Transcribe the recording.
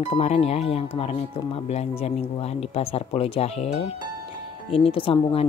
Kemarin ya, yang kemarin itu emak belanja mingguan di pasar Pulau Jahe. Ini tuh sambungan.